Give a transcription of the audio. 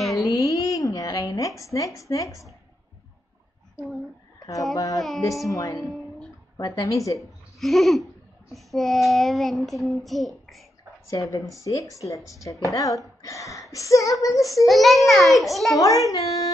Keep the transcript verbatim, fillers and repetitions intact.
Galing! Okay, next, next, next. How about this one? What time is it? Seven six. Seven, six. Let's check it out. Seven, six! Ilan na? Ilan na? Four na.